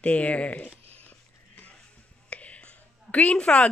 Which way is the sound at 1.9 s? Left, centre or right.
Left.